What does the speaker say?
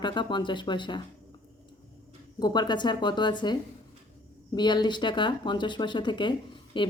টাকা 50 পয়সা। গোপার কাছে আর কত আছে? 42 টাকা 50 পয়সা থেকে এই।